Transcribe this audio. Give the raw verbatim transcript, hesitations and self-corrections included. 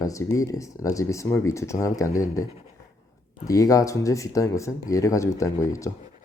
Large B, large B, small b 둘 중 하나밖에 안 되는데, 근데 얘가 존재할 수 있다는 것은 얘를 가지고 있다는 거겠죠.